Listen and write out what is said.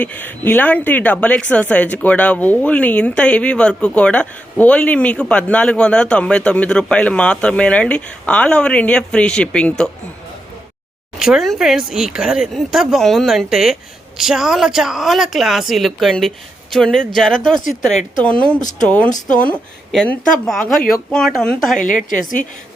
ఇలాంటి XXL size కూడా only ఇంత హెవీ వర్క్ కూడా ఓన్లీ మీకు 1499 రూపాయలు మాత్రమేనండి, all over India free షిప్పింగ్తో. చూడండి ఫ్రెండ్స్, ఈ కలర్ ఎంత బాగుందంటే చాలా చాలా క్లాసీ లుక్ అండి. చూడండి, జరదోసి థ్రెడ్తోనూ స్టోన్స్తోనూ ఎంత బాగా యోక్ పార్ట్ అంతా హైలైట్ చేసి.